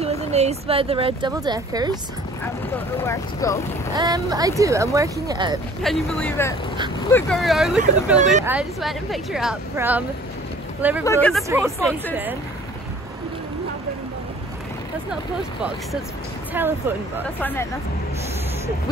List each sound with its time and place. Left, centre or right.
0.0 s speech: right
3.0 s speech: centre
3.9 s speech: centre
5.8 s speech: centre
8.2 s speech: right
8.5 s speech: centre
11.1 s speech: centre
11.4 s speech: centre
16.6 s speech: centre
17.4 s speech: centre